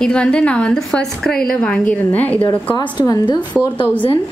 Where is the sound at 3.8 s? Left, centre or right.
Left.